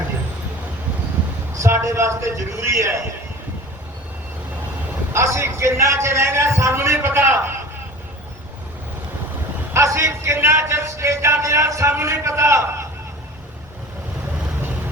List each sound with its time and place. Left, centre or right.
1.6 s speech: right
5.1 s a man's voice: right
9.7 s speech: right